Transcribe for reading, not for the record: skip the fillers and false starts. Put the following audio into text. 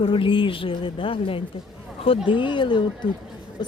Королі жили, да, гляньте. Ходили отут.